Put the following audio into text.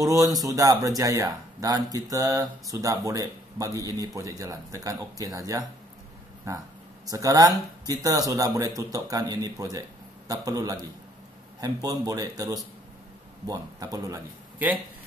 Turun sudah berjaya dan kita sudah boleh bagi ini projek jalan. Tekan OK saja. Nah, sekarang kita sudah boleh tutupkan ini projek. Tak perlu lagi. Handphone boleh terus buang, tak perlu lagi. Okey.